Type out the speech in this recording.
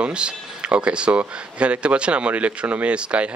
ওকে, so এখানে দেখতে পাচ্ছেন আমার ইলেকট্রোনমি স্কাই।